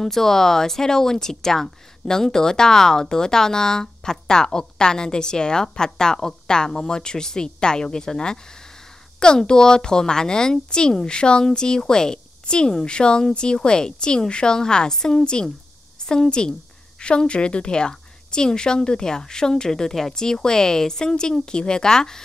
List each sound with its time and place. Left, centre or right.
0.0 s a woman's voice: centre